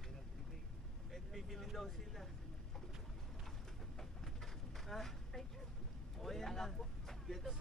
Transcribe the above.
Kahit bibili daw sila. Ah, o yan na. Gets.